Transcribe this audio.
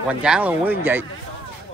Hoành tráng luôn quý anh chị.